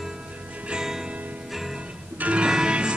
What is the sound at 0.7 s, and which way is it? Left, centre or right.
Music, centre.